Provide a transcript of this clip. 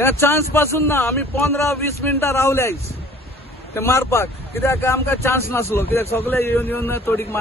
Chance पासून ना. आमी 15-20 मिनटां रावले आयज ते मारपाक, कित्याक आमकां चान्स नासलो, कित्याक सगळे येवन येवन तोडीक.